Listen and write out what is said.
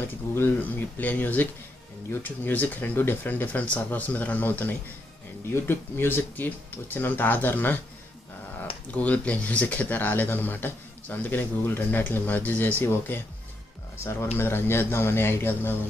మనకి Google Play Music and YouTube Music రెండు different different servers మీద రన్ అవుతున్నాయి. అండ్ యూట్యూబ్ మ్యూజిక్కి వచ్చినంత ఆదరణ Google play music అయితే రాలేదన్నమాట. సో అందుకనే గూగుల్ రెండాటిని మర్జ్ చేసి ఓకే సర్వర్ మీద రన్ చేద్దాం అనే ఐడియా మీద.